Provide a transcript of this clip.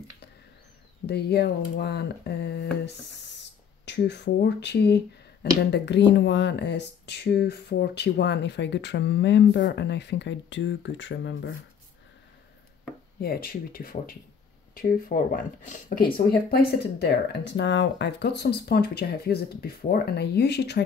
The yellow one is 240, and then the green one is 241, if I could remember, and I think I do good remember. Yeah, it should be 240. 241. Okay, so we have placed it there, and now I've got some sponge which I have used it before, and I usually try